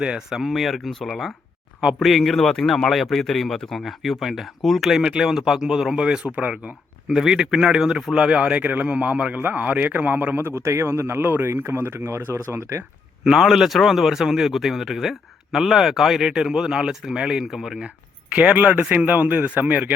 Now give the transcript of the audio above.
செம்மையாக இருக்குன்னு சொல்லலாம். அப்படியே இங்கேருந்து பார்த்தீங்கன்னா மலை அப்படியே தெரியும் பார்த்துக்கோங்க. View point cool கிளைமேட்லேயே வந்து பார்க்கும்போது ரொம்பவே சூப்பராக இருக்கும். இந்த வீட்டுக்கு பின்னாடி வந்துட்டு ஃபுல்லாகவே 6 ஏக்கர் எல்லாமே மாமரங்கள் தான். 6 ஏக்கர் மாமரம் வந்து குத்தகையே வந்து நல்ல ஒரு இன்கம் வந்துட்டு இருக்குங்க. வருஷம் வருஷம் வந்துட்டு 4 லட்ச ரூபா வந்து வருஷம் வந்து குத்தகை வந்துட்டு இருக்குது. நல்ல காய் ரேட் வரும்போது 4 லட்சத்துக்கு மேலே இன்கம் வருங்க. கேரளா டிசைன் தான் வந்து இது செம்மையாக இருக்குது.